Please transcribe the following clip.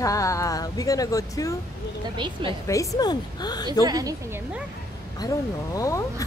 자, we're gonna go to the basement. The basement. Is there anything in there? I don't know.